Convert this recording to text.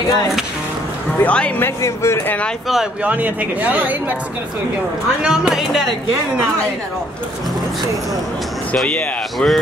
Guys, we all eat Mexican food, and I feel like we all need to take a shit. Yeah, I'm not eating Mexican food again. I know I'm not eating that again. I'm not eating at all. So yeah, we're.